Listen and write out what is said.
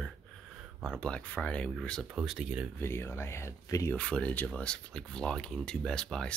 On a Black Friday, we were supposed to get a video, and I had video footage of us like vlogging to Best Buy.